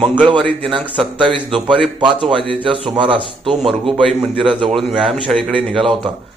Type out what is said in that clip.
मंगळवारी दिनांक 27 दुपारी 5 वाजेच्या सुमारास तो मरगुबाई मंदिराजवळून व्यायामशाळेकडे निघाला होता.